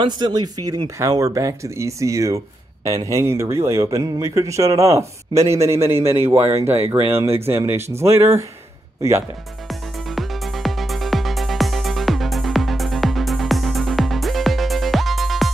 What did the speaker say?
Constantly feeding power back to the ECU and hanging the relay open, and we couldn't shut it off. Many, many, many, many wiring diagram examinations later, we got there.